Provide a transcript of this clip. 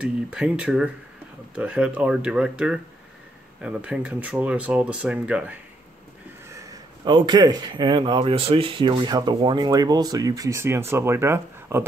The painter, the head art director, and the paint controller is all the same guy. Okay, and obviously here we have the warning labels, the UPC and stuff like that.